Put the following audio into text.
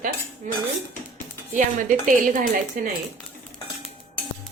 म्हणून यामध्ये तेल घालायचं नाही.